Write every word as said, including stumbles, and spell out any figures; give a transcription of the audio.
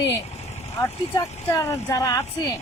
আর teacher যারা আছে।